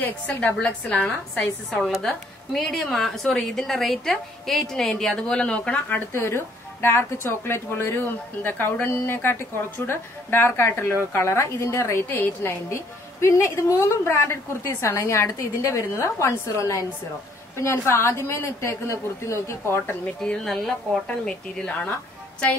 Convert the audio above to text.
XL XXL ആണ് sizes ഉള്ളത്. Medium, sorry, ഇതിന്റെ റേറ്റ് 890. അതുപോലെ നോക്കണം, അടുത്തൊരു ഡാർക്ക് ചോക്ലേറ്റ് പോലെ ഒരു എന്താ കൗഡനെക്കാട്ടി കുറച്ചുകൂടെ ഡാർക്ക് ആയിട്ടുള്ള കളറ്. ഇതിന്റെ റേറ്റ് 890. പിന്നെ ഇത് മൂന്നും ബ്രാൻഡഡ് കുർത്തീസ് ആണ്. ഇനി അടുത്ത് ഇതിന്റെ വരുന്നത് 1090. അപ്പൊ ഞാനിപ്പോ ആദ്യമേ ഇട്ടേക്കുന്ന കുർത്തി നോക്കി, കോട്ടൺ മെറ്റീരിയൽ, നല്ല കോട്ടൺ മെറ്റീരിയൽ ആണ്.